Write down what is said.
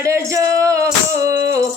જો.